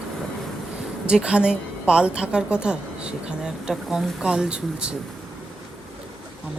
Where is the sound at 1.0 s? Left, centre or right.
Centre.